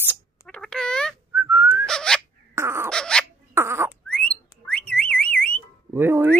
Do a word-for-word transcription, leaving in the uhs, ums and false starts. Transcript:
Really?